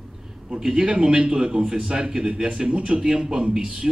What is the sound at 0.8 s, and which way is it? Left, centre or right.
A man's voice, right.